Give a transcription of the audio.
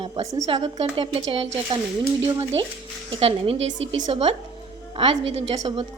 मनापासून स्वागत करते आपल्या चॅनलच्या एका नवीन व्हिडिओमध्ये, एका नवीन रेसिपीसोबत. आज मी तुमच्यासोबत.